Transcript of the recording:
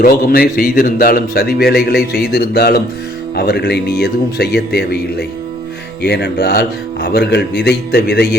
துரோகமே செய்திருந்தாலும் சதி வேலைகளை செய்திருந்தாலும் அவர்களை நீ எதுவும் செய்ய தேவையில்லை. ஏனென்றால் அவர்கள் விதைத்த விதையே.